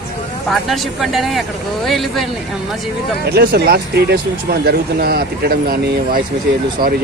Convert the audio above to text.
Partnership అంటేనే ఎక్కడికో వెళ్ళిపోయింది అమ్మ జీవితం. ఎట్లా sir, last 3 days నుంచి మనం జరుగుతున్న తిట్టడం కానీ, వాయిస్ మెసేజ్లు, సారీ.